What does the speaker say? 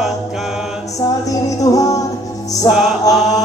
Saat ini Tuhan, saat.